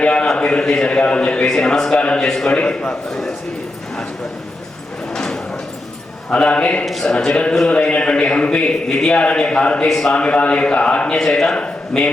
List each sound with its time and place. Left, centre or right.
0.0 s a sound: centre
0.3 s a man's voice: centre
3.1 s a man's voice: centre
5.1 s sliding door: centre
6.3 s a man's voice: centre